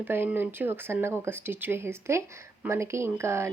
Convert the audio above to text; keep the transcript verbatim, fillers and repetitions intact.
పైన నుంచి ఒక సన్నగా ఒక స్టిచ్ వేసేస్తే మనకి ఇంకా.